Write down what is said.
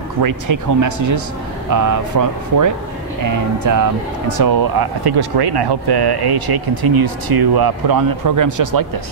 Great take-home messages for it. And so I think it was great, and I hope the AHA continues to put on programs just like this.